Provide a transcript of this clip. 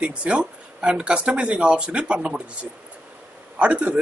செட்டிங்ஸையும் and customising ஆப்ஷனையும் பண்ண முடிஞ்சிச்சு. அடுத்தது.